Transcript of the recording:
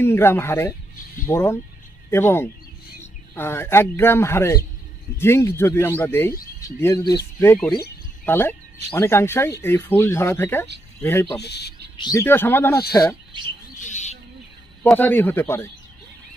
3 গ্রাম হারে বোরন এবং 1 গ্রাম হারে জিঙ্ক যদি আমরা দেই, দিয়ে যদি স্প্রে করি, তাহলে অনেকাংশেই এই ফুল ঝরা থেকে রেহাই পাবো। দ্বিতীয় সমাধান হচ্ছে পচারি হতে পারে।